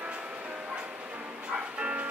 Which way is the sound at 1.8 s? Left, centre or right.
Right.